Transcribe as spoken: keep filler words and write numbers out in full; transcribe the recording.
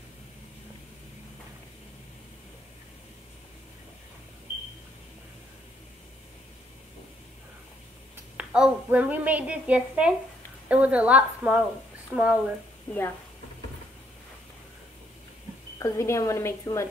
Oh, when we made this yesterday, it was a lot smaller. Smaller. Yeah. 'Cause we didn't want to make too much.